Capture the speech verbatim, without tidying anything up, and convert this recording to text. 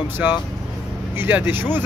Comme ça, il y a des choses.